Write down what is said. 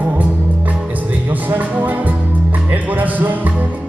Es Río San Juan, el corazón.